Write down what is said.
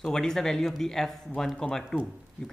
So what is the value of the f1 comma 2? You